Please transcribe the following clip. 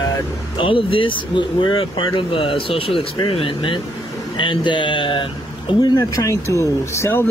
All of this, we're a part of a social experiment, man. And we're not trying to sell.